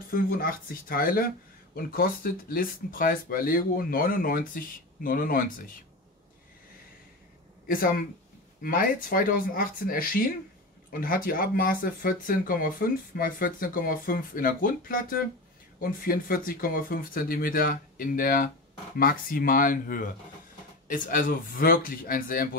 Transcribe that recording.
85 Teile und kostet Listenpreis bei Lego 99,99. Ist am Mai 2018 erschienen und hat die Abmaße 14,5 x 14,5 in der Grundplatte und 44,5 cm in der maximalen Höhe. Ist also wirklich ein sehr